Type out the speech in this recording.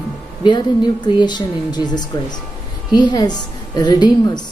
We are a new creation in Jesus Christ. He has redeemed us.